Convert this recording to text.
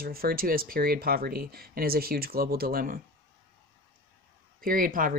Referred to as period poverty and is a huge global dilemma. Period poverty.